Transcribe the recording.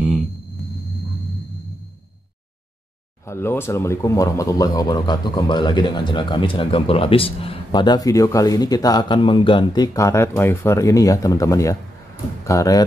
Halo, assalamualaikum warahmatullahi wabarakatuh. Kembali lagi dengan channel kami, channel Gempur Abis. Pada video kali ini kita akan mengganti karet wiper ini ya teman-teman ya. Karet